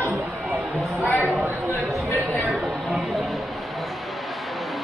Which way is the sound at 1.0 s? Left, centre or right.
Left.